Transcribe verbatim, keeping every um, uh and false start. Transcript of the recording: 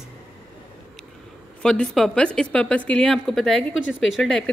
For this purpose, इस purpose के लिए आपको पता है कि कुछ स्पेशल टाइप के।